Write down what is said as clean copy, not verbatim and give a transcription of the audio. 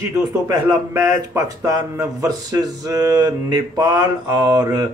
जी दोस्तों, पहला match Pakistan versus Nepal और।